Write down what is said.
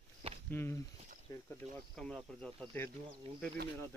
फिर कदे वा कमरा पर जाता दे दूंगा, उनते भी मेरा।